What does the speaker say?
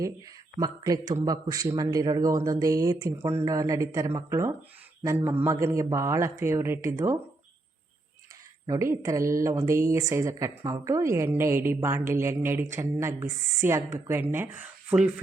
ಮಕ್ಳಿಗೆ ತುಂಬ ಖುಷಿ, ಮನೇಲಿರೋರಿಗೆ ಒಂದೊಂದೇ ತಿನ್ಕೊಂಡು ನಡೀತಾರೆ ಮಕ್ಕಳು. ನನ್ನ ಮೊಮ್ಮಗನಿಗೆ ಭಾಳ ಫೇವ್ರೇಟ್ ಇದು. ನೋಡಿ, ಈ ಥರ ಎಲ್ಲ ಒಂದೇ ಸೈಜಾಗಿ ಕಟ್ ಮಾಡಿಬಿಟ್ಟು ಎಣ್ಣೆ ಇಡಿ, ಬಾಣಲಿಲಿ ಎಣ್ಣೆ ಇಡಿ, ಚೆನ್ನಾಗಿ ಬಿಸಿ ಆಗಬೇಕು ಎಣ್ಣೆ ಫುಲ್.